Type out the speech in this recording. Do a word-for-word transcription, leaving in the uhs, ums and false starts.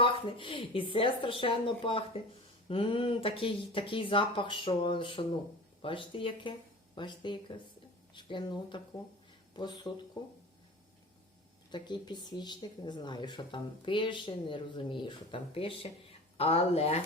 Пахне, і це страшенно пахне. М, такий, такий запах, що, що ну, бачите, яке? Бачите, яке шкляну таку посудку. Такий підсвічник, не знаю, що там пише, не розумію, що там пише, але.